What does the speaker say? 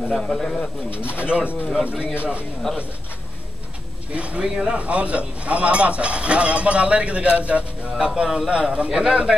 Alone. You are doing alone. He is doing alone. ஆமாம் sir, ஆமாம் ஆமாம் sir, ரொம்ப நல்லா இருக்குதுங்க சார். அப்புறம் நல்லா ரொம்ப என்ன அந்த.